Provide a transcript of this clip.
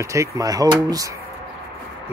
Take my hose.